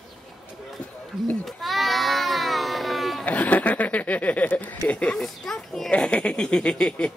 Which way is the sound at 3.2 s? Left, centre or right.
Centre.